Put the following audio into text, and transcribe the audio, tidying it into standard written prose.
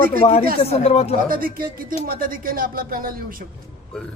वारीच्या संदर्भात मताधिक्य, किती मताधिक्याने आपला पॅनल येऊ शकतो?